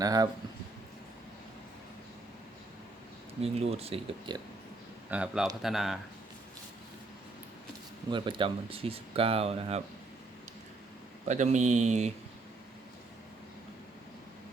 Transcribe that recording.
นะครับ วิ่งรูด4กับ7นะครับ เราพัฒนา งวดประจำวันที่19นะครับ ก็จะมี